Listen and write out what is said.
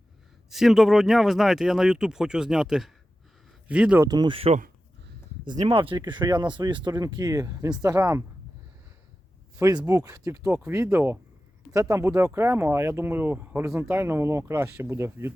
Всім доброго дня. Ви знаєте, я на YouTube хочу зняти відео, тому що знімав тільки що я на свої сторінки в Instagram, Facebook, TikTok відео. Це там буде окремо, а я думаю, горизонтально воно краще буде в YouTube.